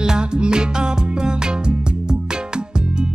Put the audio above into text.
Lock me up.